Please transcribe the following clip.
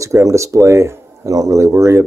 Histogram display, I don't really worry.